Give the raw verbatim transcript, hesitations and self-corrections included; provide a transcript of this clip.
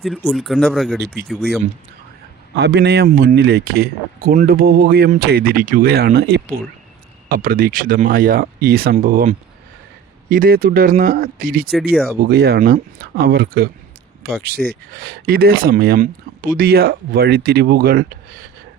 ഉത്കണ്ഠ പ്രകടിപ്പിക്കുകയും അഭിനയം മുന്നിലേക്ക് കൊണ്ടുപോവുകയും ചെയ്തിരിക്കുകയാണ് ഇപ്പോൾ. അപ്രതീക്ഷിതമായ ഈ സംഭവം ഇതേ തുടർന്ന് തിരിച്ചടിയാവുകയാണ് അവർക്ക്. പക്ഷേ ഇതേ സമയം പുതിയ വഴിത്തിരിവുകൾ.